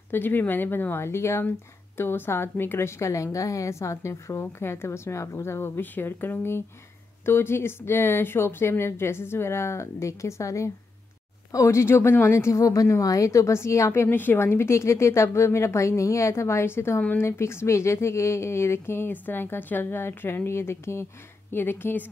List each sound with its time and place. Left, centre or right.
0.1 s a woman's voice: left
14.0 s a woman's voice: left